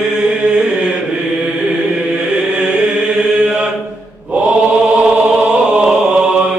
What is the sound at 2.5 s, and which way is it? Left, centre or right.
Chant, centre.